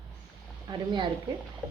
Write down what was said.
அருமையாக இருக்குது.